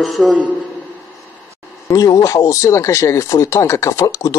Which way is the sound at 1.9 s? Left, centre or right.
Left.